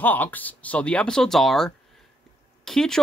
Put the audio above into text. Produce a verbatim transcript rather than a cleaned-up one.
Hawks. So the episodes are Kicho.